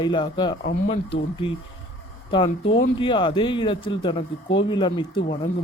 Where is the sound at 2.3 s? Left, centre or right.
Centre.